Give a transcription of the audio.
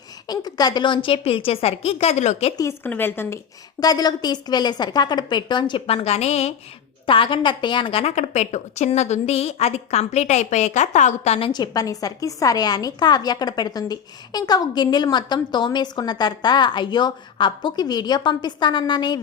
ఇంక గదిలోంచే పిలిచేసరికి గదిలోకే తీసుకుని వెళ్తుంది. గదిలోకి తీసుకువెళ్ళేసరికి అక్కడ పెట్టు అని చెప్పాను కానీ తాగండి అత్తయ్య అనగానే అక్కడ పెట్టు, చిన్నది ఉంది, అది కంప్లీట్ అయిపోయాక తాగుతానని చెప్పనేసరికి సరే అని కావ్య అక్కడ పెడుతుంది. ఇంకా గిన్నెలు మొత్తం తోమేసుకున్న తర్వాత అయ్యో అప్పుకి వీడియో పంపిస్తానన్నానే.